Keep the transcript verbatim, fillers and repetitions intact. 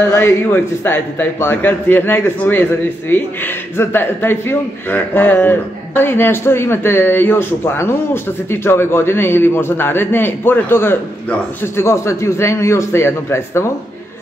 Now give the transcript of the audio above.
Da, i uvek će stajati taj plakat, jer negde smo vezani svi za taj, taj film. E, hvala puno. Da li nešto imate još u planu što se tiče ove godine ili možda naredne, pored toga Da. što ste gostovati u Zrenjaninu još sa jednom predstavom?